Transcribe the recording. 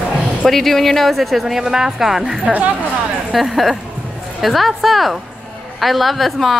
What do you do when your nose itches when you have a mask on? Put chocolate on it. Is that so? I love this, Mom.